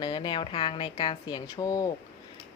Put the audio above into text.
นอแนวทางในการเสี่ยงโชค